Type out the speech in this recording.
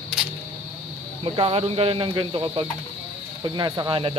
Magkakaroon ka lang ng ganito kapag nasa Canada.